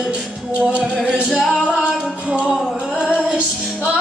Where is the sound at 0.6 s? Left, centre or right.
Right.